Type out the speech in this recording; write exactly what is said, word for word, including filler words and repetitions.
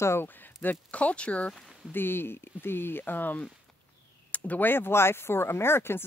So the culture, the, the, um, the way of life for Americans.